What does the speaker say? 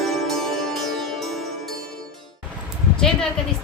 Jay Dwarkadhish.